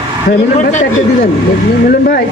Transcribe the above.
হ্যাঁ, মিলন ভাই, চারটে দিবেন। মিলন ভাই।